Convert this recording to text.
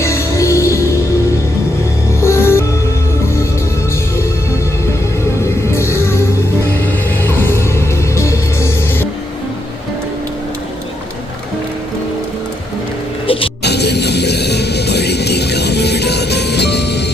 அது நம்மளை பழி தீர்க்காம விடாது.